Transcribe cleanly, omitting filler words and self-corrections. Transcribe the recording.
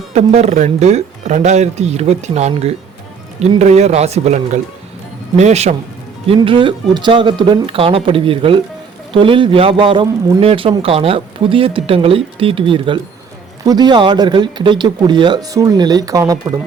September 2, 2024 இன்றைய ராசி பலன்கள். மேஷம், இன்று உற்சாகத்துடன் காணப்படுவீர்கள். தொழில் வியாபாரம் முன்னேற்றம் காண புதிய திட்டங்களை தீட்டுவீர்கள். புதிய ஆர்டர்கள் கிடைக்கக்கூடிய சூழ்நிலை காணப்படும்.